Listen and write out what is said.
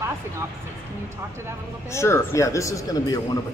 Classing offices. Can you talk to that a little bit? Sure. Yeah, this is going to be a one-of-a